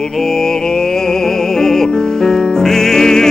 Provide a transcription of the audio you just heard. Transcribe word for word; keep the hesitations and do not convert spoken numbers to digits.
Non ho.